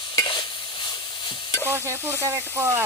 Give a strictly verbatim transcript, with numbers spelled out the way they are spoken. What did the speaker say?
కోసేపు ఉడకబెట్టుకోవాలి.